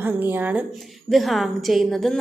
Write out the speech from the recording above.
ഭംഗിയാണ്. ഇത് ഹാങ് ചെയ്യുന്നത്.